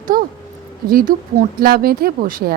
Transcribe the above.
তো রিদু পোঁটলা বেঁধে বসে।